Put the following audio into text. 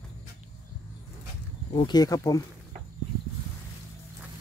โอเคครับผม